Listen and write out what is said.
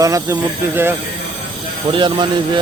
ભોળાનાથની મૂર્તિ છે, ખોડિયારમાંની છે.